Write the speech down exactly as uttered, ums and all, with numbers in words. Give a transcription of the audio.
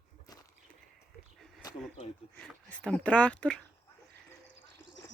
Ось там трактор.